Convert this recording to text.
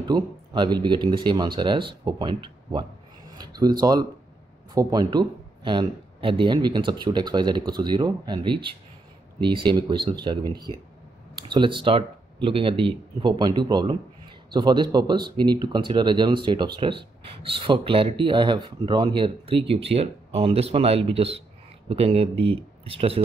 I will be getting the same answer as 4.1. So we'll solve 4.2, and at the end we can substitute xyz equals to 0 and reach the same equations which are given here. So let's start looking at the 4.2 problem. So for this purpose, we need to consider a general state of stress. So for clarity, I have drawn here three cubes here. On this one, I'll be just looking at the stresses.